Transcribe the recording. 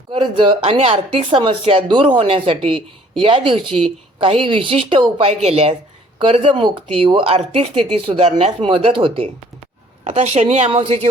कर्ज आणि आर्थिक समस्या दूर होण्यासाठी या दिवशी काही विशिष्ट उपाय केल्यास कर्जमुक्ती व आर्थिक स्थिती सुधारण्यास मदत होते. आता शनी अमावस्येचे.